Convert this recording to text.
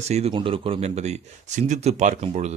செய்து கொண்டிருக்கிறோம் என்பதை சிந்தித்து பார்க்கும் பொழுது.